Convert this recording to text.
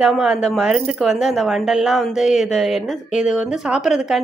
ஆமாம், அந்த மருந்துக்கு வந்து அந்த வண்டெல்லாம் வந்து இது என்ன, இது வந்து சாப்பிட்றதுக்காண்டி.